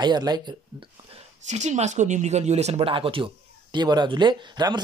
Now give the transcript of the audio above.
भाइहरूलाई 16 मार्क्सको न्युमेरिकल यो लेसनबाट आएको थियो। त्यही भएर हजुरले राम्रो।